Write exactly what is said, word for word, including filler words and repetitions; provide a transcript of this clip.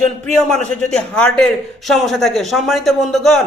একজন প্রিয় মানুষের যদি হার্টের সমস্যা থাকে। সম্মানিত বন্ধুগণ।